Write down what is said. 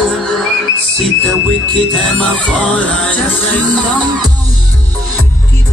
See the wicked them a fall. Just kingdom come.